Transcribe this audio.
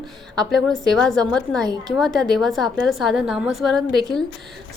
आपल्याकडून सेवा जमत नाही किंवा त्या देवाचं आपल्याला साधं नामस्मरण देखील.